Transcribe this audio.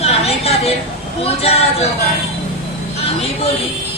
গানে তাদের বোঝা জোগাড়। আমি বলি।